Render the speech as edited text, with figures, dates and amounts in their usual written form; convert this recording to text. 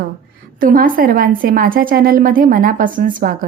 तुम्हा सर्वांचे माझ्या चॅनलमध्ये मनापासून स्वागत.